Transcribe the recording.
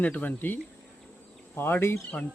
పాడి పంట.